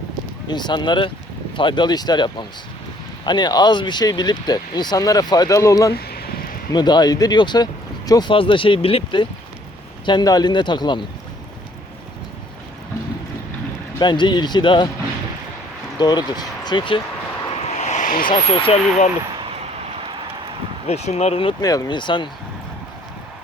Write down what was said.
insanlara faydalı işler yapmamız. Hani az bir şey bilip de insanlara faydalı olan mı daha iyidir, yoksa çok fazla şey bilip de kendi halinde takılan mı? Bence ilki daha doğrudur. Çünkü insan sosyal bir varlık. Ve şunları unutmayalım. İnsan